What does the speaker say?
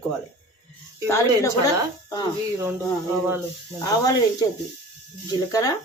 తాలింపులో కూడా ఇవి రెండు ఆవాలు. ఆవాలు వేయించొద్దు, జీలకర్ర.